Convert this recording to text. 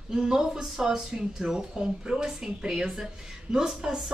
Um novo sócio entrou, comprou essa empresa, nos passou.